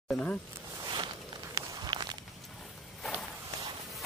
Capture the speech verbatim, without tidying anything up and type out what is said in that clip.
ना।